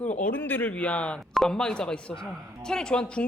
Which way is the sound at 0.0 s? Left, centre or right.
Left.